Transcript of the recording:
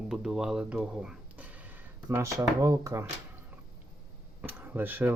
Будували дугу. Наша голка лишила.